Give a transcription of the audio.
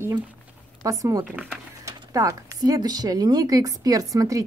И посмотрим. Так, следующая линейка Эксперт. Смотрите.